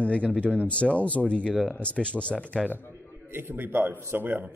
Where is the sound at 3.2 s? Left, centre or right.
Right.